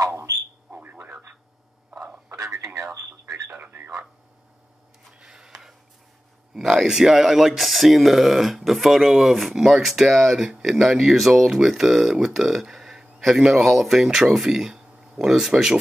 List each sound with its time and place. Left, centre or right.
0.7 s a sound: right
0.9 s radio: right
2.3 s radio: right
3.6 s radio: right
5.2 s a sound: centre
6.5 s speech: centre